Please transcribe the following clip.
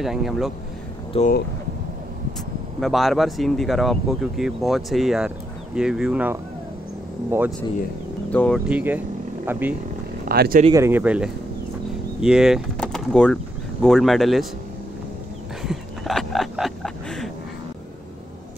जाएंगे हम लोग। तो मैं बार बार सीन दिखा रहा हूँ आपको क्योंकि बहुत सही है यार, ये व्यू ना बहुत सही है। तो ठीक है, अभी आर्चरी करेंगे पहले। ये गोल्ड मेडलिस्ट।